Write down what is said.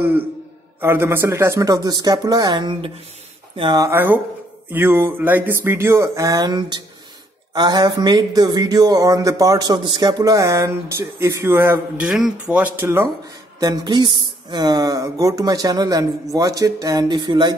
Are the muscle attachment of the scapula, and I hope you like this video, and I have made the video on the parts of the scapula, and if you have didn't watch till now, then please go to my channel and watch it. And if you like